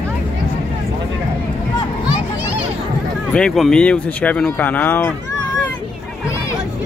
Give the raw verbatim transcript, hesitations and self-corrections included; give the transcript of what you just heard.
Vem comigo, se inscreve no canal.